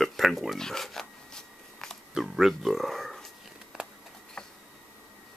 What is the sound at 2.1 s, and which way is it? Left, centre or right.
Speech, centre.